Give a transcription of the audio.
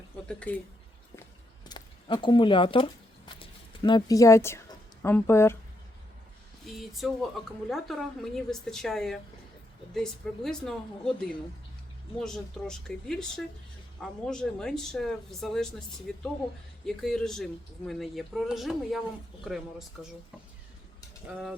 Отакий акумулятор на 5 ампер. І цього акумулятора мені вистачає десь приблизно годину. Може, трошки більше, а може, менше, в залежності від того, який режим в мене є. Про режими я вам окремо розкажу.